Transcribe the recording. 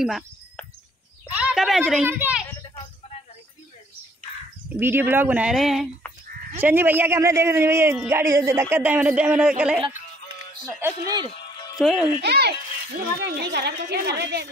माँ कब बेच रही? वीडियो ब्लॉग बना रहे हैं। संजय भैया के हमने देखे, संजय भैया गाड़ी से धक्का दे मैंने कल सोए।